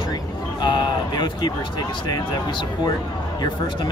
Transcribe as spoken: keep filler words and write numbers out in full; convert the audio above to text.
Uh, the Oath Keepers take a stand that we support your First Amendment.